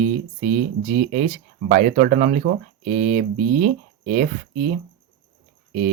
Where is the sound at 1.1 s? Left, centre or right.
Right.